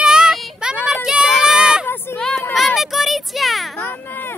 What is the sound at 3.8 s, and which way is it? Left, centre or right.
Baby cry, left.